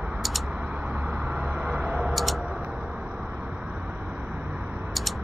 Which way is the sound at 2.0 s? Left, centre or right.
Centre.